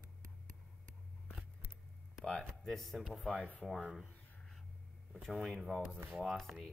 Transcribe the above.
But this simplified form, which only involves the velocity,